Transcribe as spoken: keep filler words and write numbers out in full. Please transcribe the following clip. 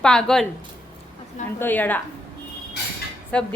पागल आणि तो येडा सब.